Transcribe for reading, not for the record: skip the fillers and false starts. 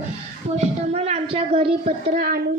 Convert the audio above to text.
Postman आमच्या घरी पत्र आणून.